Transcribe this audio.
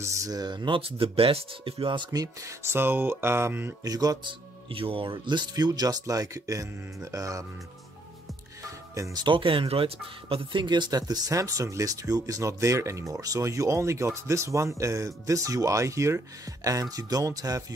Not the best, if you ask me. So you got your list view just like in stock Android, but the thing is that the Samsung list view is not there anymore. So you only got this one, this UI here, and you don't have